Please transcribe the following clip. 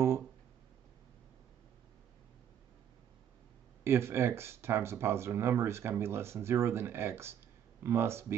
If x times a positive number is going to be less than 0, then x must be